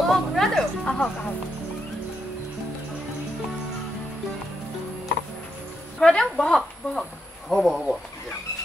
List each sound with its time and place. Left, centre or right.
0.0 s speech: centre
0.8 s a woman's voice: centre
5.9 s a woman's voice: centre